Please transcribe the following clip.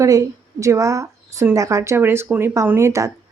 जेव्हा संध्याकाळच्या वेळेस कोणी पाहुणे येतात.